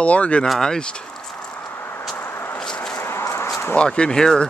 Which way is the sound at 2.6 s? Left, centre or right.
Centre.